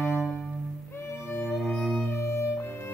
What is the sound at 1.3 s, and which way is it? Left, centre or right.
Music, left.